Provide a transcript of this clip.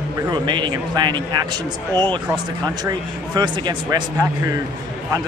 Who are meeting and planning actions all across the country, first against Westpac, who under